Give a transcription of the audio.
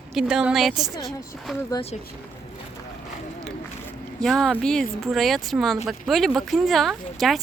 Gün doğumuna yetiştik. Çıktığımızda çek. Ya biz buraya tırmandık. Bak böyle bakınca gerçekten.